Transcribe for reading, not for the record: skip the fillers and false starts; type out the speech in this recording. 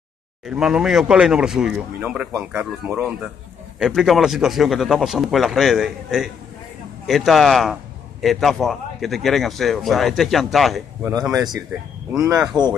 Hermano mío, ¿cuál es el nombre suyo? Mi nombre es Juan Carlos Moronta. Explícame la situación que te está pasando por las redes. Esta estafa que te quieren hacer, o sea, este chantaje. Bueno, déjame decirte, una joven.